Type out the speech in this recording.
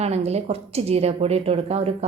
ആണെങ്കിൽ കുറച്ച് ജീരകപ്പൊടി ഇട്ട് കൊടുക്കാം. ഒരു